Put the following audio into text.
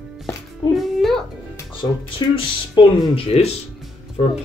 No. So two sponges for a